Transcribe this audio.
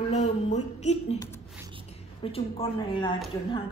Lơ mới kít này. Nói chung con này là chuẩn hàng.